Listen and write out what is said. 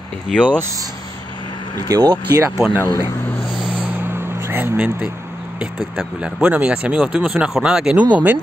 Es Dios, el que vos quieras ponerle. Realmente espectacular. Bueno, amigas y amigos, tuvimos una jornada que en un momento